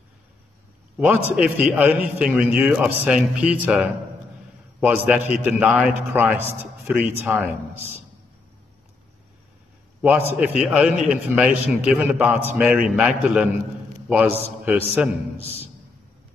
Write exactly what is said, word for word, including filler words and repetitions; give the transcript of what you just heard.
What if the only thing we knew of Saint Peter was that he denied Christ three times? What if the only information given about Mary Magdalene was her sins?